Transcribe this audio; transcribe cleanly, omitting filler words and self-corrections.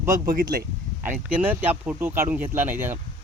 बघितलंय आणि त्यानं त्या फोटो काढून घेतला नाही त्या.